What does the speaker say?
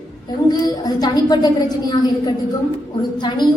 எங்கு அது தனிப்பட்ட பிரச்சனையாக இருக்கட்டும், ஒரு தனி.